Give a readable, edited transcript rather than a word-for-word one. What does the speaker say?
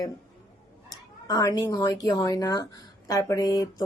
Earning হয় কি হয় না, তারপরে।